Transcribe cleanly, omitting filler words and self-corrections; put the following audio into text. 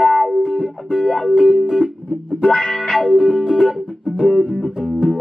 (no speech)